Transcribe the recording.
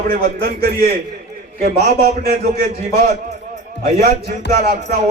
આપણે વંદન કરીએ કે મા બાપને જો કે જીવત હયાત જીવતા રાખતા.